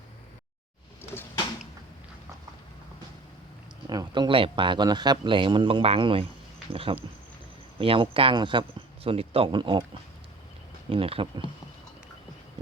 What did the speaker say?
อ้าวต้องแหล่ปลาก่อนนะครับแหล่มันบางๆหน่อยนะครับ พยายามเอาก้างนะครับ ส่วนที่ตอกมันออก นี่นะครับ